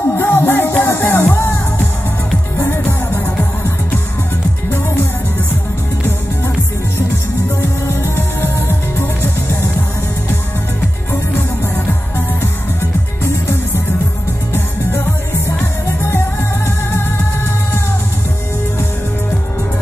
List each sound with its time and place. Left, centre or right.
0.1 s music: left
7.0 s music: left
11.3 s music: left